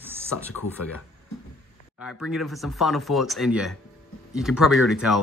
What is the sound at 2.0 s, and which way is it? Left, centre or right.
Speech, centre.